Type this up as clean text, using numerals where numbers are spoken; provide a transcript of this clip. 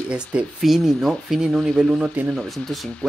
Fini, ¿no? Fini en un nivel 1 tiene 950.